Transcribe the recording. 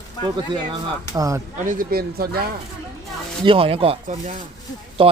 ปลดเกษียณแล้วครับ อันนี้จะเป็นซอนญ่า ยี่ห้อหยังเกาะ ซอนญ่า